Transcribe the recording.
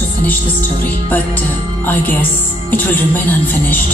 To finish the story, but I guess it will remain unfinished.